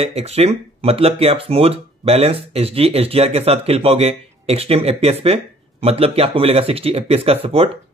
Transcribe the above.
Extreme मतलब कि आप smooth, balance, HD, HDR के साथ खेल पाओगे। एक्सट्रीम FPS पे मतलब कि आपको मिलेगा 60 FPS का सपोर्ट।